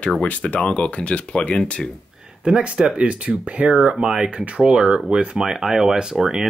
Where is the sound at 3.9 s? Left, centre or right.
Right.